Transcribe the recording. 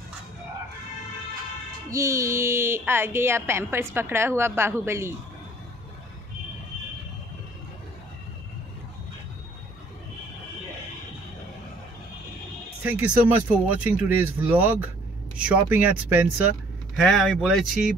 ये आ गया पैम्पर्स पकड़ा हुआ Baahubali. Thank you so much for watching today's vlog, shopping at Spencer. হ্যাঁ, আমি বলেছি।